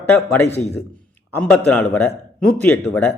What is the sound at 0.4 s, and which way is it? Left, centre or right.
Speech, left.